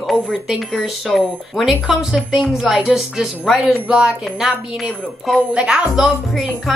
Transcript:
Overthinker, so when it comes to things like just writer's block and not being able to post, like I love creating content.